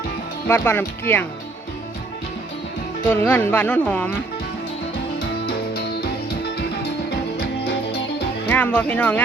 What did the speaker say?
วัดบ้านน้ำเกียง ต้นเงินบ้านโนนหอม งามบ่พี่น้อง?